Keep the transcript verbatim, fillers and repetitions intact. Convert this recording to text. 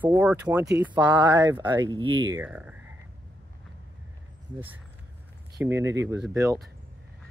four twenty-five a year. This community was built.